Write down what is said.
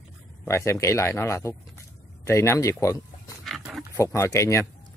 Và xem kỹ lại, nó là thuốc trị nấm diệt khuẩn, phục hồi cây nhanh.